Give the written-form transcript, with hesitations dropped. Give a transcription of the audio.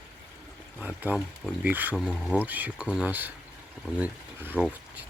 А там по більшому горщику у нас вони жовті.